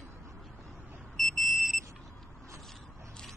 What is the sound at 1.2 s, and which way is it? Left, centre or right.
Smoke detector, centre.